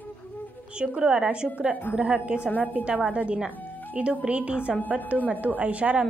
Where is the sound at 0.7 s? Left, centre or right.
Centre.